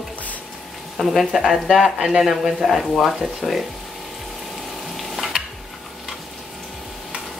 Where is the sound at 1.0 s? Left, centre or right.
Centre.